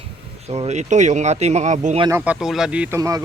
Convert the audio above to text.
So ito yung ating mga bunga ng patula dito mga.